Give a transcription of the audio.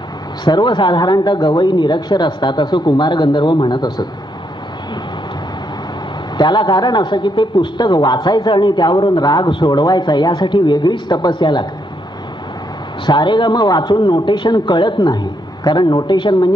सर्वसाधारणतः गवई निरक्षर असतात असं कुमार गंधर्व म्हणत असत. त्याला कारण असं की ते पुस्तक वाचायचं आणि त्यावरून राग सोडवायचा यासाठी वेगळीच तपस्या लागते. सारेगम वाचून नोटेशन कळत नाही, कारण नोटेशन म्हणजे.